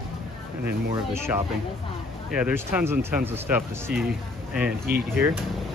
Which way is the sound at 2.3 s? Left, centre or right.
Centre.